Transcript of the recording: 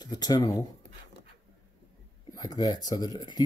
to the terminal like that, so that at